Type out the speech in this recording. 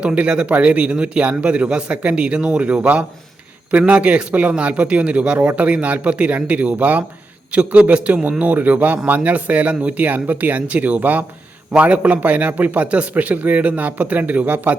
തുണ്ടില്ലാതെ പഴയത് 250 രൂപ, സെക്കൻഡ് 200 രൂപ. പിണ്ണാക്ക് എക്സ്പെല്ലർ 41 രൂപ, റോട്ടറി 42 രൂപ. ചുക്ക് ബെസ്റ്റ് 300 രൂപ. മഞ്ഞൾ സേലം 155 രൂപ. വാഴക്കുളം പൈനാപ്പിൾ പച്ച സ്പെഷ്യൽ ഗ്രേഡ് 42 രൂപ.